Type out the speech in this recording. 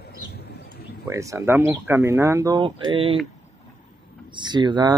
Pues andamos caminando en Ciudad.